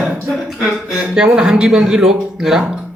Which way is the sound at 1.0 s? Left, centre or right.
Centre.